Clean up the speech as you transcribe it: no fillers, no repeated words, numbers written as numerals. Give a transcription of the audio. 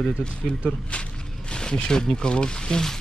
Этот фильтр. Еще одни колодки.